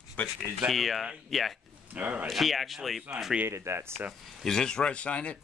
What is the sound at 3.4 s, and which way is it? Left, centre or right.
Speech, right.